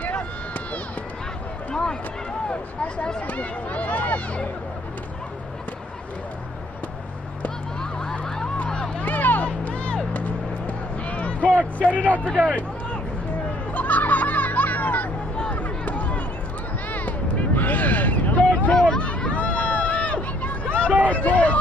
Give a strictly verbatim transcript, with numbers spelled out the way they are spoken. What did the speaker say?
Come on. S S is Court, set it up again. Go, Court! Go, Court!